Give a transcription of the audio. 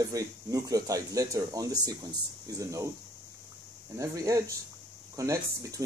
Every nucleotide letter on the sequence is a node, and every edge connects between